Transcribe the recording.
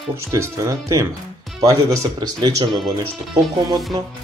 општествена тема. Па ајде да се преслечеме во нешто покомотно.